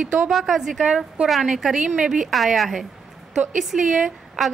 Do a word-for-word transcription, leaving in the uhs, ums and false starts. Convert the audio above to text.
तौबा का ज़िक्र कुरान करीम में भी आया है, तो इसलिए।